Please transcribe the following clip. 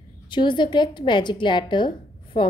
Choose the correct magic letter from